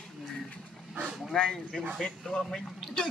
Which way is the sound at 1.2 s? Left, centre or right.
Centre.